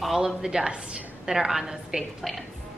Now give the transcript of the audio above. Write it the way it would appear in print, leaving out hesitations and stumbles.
All of the dust that are on those fake plants.